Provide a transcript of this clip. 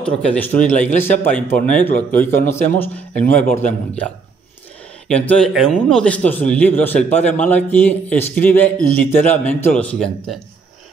Otro que destruir la Iglesia para imponer lo que hoy conocemos el nuevo orden mundial. Y entonces, en uno de estos libros, el padre Malachi escribe literalmente lo siguiente.